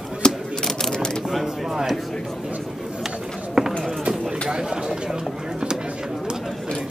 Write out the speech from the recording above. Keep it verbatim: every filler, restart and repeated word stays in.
Five.